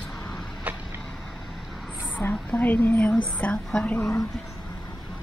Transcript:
사파리네요, 사파리.